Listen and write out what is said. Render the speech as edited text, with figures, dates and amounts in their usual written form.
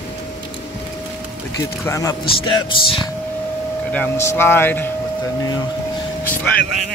The kids climb up the steps, go down the slide with the new slide liner.